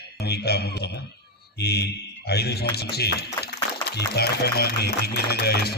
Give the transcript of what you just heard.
ఇంకా ముందుతాము. ఈ 5 సంవత్సరం నుంచి ఈ కార్యక్రమాన్ని దిగ్విజయంగా చేస్తున్నాం.